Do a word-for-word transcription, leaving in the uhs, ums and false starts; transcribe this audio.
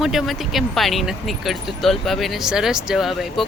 મોઢામાંથી કેમ પાણી નથી નીકળતું? તો અલ્પાબેને સરસ જવાબ આપ્યો.